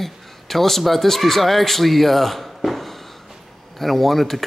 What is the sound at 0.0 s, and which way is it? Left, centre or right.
A man's voice, centre.